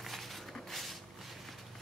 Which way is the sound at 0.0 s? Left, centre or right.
Centre.